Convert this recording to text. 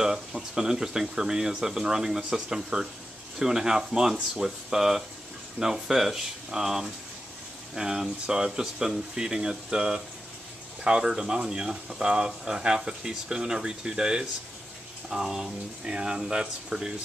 What's been interesting for me is I've been running the system for 2.5 months with no fish, and so I've just been feeding it powdered ammonia about a half a teaspoon every 2 days, and that's produced.